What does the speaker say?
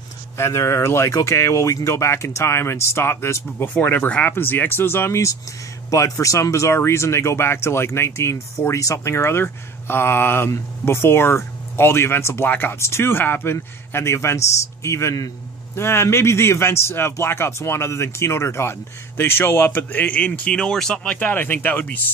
And they're like, okay, well, we can go back in time and stop this before it ever happens, the Exo-Zombies. But for some bizarre reason, they go back to like 1940 something or other, before all the events of Black Ops 2 happen, and the events even, maybe the events of Black Ops 1 other than Kino der Toten. They show up in Kino or something like that. I think that would be